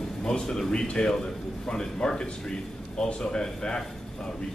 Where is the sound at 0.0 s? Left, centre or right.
Centre.